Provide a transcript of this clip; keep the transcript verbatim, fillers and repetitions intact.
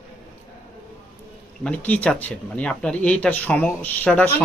মানে কি চাচ্ছেন, মানে আপনার এইটার সমস্যাটা?